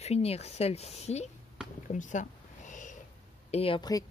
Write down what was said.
Finir celle-ci, comme ça. Et après,